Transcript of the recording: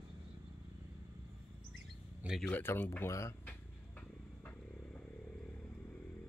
Ini juga calon bunga.